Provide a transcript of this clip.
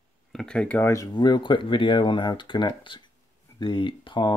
Okay guys, real quick video on how to connect the